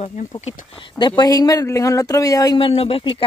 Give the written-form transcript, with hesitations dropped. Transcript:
Bien poquito. Después Inmer, en el otro video Inmer nos va a explicar.